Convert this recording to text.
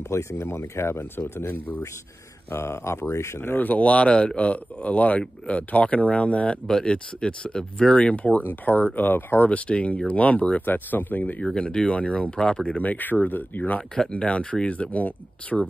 Placing them on the cabin, so it's an inverse operation. I know there's a lot of talking around that, but it's a very important part of harvesting your lumber if that's something that you're going to do on your own property, to make sure that you're not cutting down trees that won't serve.